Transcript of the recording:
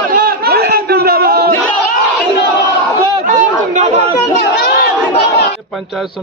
Panchayat.